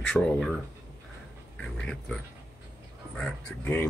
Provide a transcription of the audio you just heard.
Controller, and we hit the back to game.